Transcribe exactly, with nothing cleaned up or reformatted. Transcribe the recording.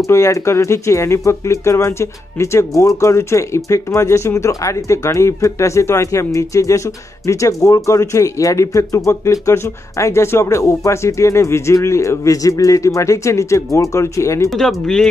Photo add કર્યો, ઠીક છે, એની પર ક્લિક કરવાનું છે. નીચે ગોળ કર્યું છે, ઇફેક્ટમાં જશું મિત્રો. આ રીતે ઘણી ઇફેક્ટ હશે, તો અહીંથી આમ નીચે જશું, નીચે ગોળ કર્યું છે, એડ ઇફેક્ટ ઉપર ક્લિક કરશું. અહીં જશું આપણે ઓપાસિટી અને વિઝિબિલિટીમાં, ઠીક છે, નીચે ગોળ કર્યું છે, એની મિત્રો.